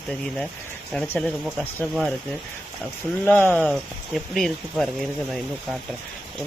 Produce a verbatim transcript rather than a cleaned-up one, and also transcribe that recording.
தெரியல. நினச்சாலே ரொம்ப கஷ்டமாக இருக்குது. ஃபுல்லாக எப்படி இருக்குது பாருங்கள். இருங்க, நான் இன்னும் காட்டுறேன்.